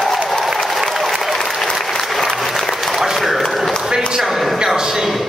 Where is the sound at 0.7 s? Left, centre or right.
Centre.